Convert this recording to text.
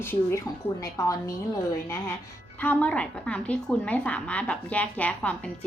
ชีวิตของคุณในตอนนี้เลยนะคะถ้าเมื่อไหร่ก็ตามที่คุณไม่สามารถแบบแยกแยะความเป็นจริง